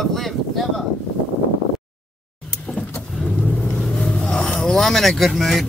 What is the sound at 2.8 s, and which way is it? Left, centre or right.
Vehicle, left.